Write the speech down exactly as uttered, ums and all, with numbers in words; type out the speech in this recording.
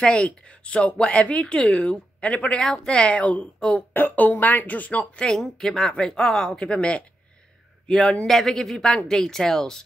Fake. So whatever you do, anybody out there who, who, who might just not think, you might think, oh, I'll give them it. You know, never give your bank details.